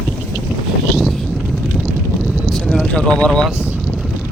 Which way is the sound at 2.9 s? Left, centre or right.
Centre.